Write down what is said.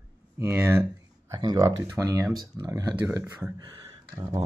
And I can go up to 20 amps. I'm not gonna do it for.